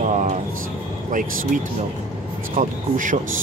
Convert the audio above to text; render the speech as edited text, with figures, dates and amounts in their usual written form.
Like sweet milk. It's called gusho.